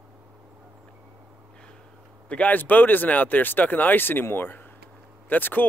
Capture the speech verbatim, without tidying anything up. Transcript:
The guy's boat isn't out there stuck in the ice anymore. That's cool.